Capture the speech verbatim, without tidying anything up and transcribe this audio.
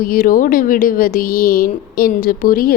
உயிரோடு விடுவது ஏன் என்று புரிய.